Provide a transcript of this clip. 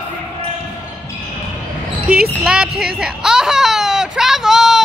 He slapped his head. Oh, travel!